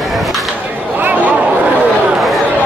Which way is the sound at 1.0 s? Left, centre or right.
Right.